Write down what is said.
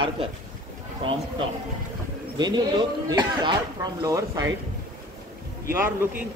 Darker from top. When you look this shark from lower side, you are looking.